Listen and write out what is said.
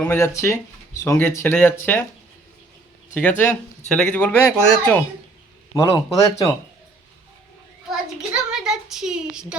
রুমে যাচ্ছি, সঙ্গে ছেলে যাচ্ছে। ঠিক আছে, ছেলে কিছু বলবে? কোথায় যাচ্ছ বলো, কোথায় যাচ্ছ? পাঁচগ্রামে যাচ্ছি।